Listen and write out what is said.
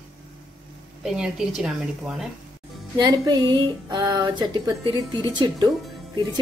അപ്പം ഞാൻ തിരിച്ചിടാൻ വേണ്ടി പോവാണേ. ഞാനിപ്പോൾ ഈ ചട്ടിപ്പത്തിരി തിരിച്ചിട്ടു.